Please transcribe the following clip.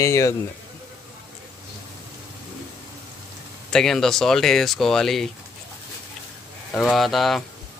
ఏం చేస్తుంది, తగినంత సాల్ట్ వేసుకోవాలి. తర్వాత.